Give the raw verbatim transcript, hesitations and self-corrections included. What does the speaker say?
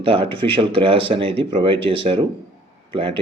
Artificial gross అనేది provide చేశారు. Plantation.